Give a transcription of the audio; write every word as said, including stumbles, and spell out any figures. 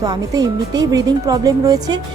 তো আমি তো এমনিতেই ব্রিদিং প্রবলেম রয়েছে।